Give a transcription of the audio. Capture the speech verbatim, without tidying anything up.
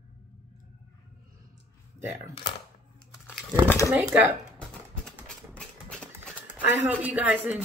There. There's the makeup. I hope you guys enjoy.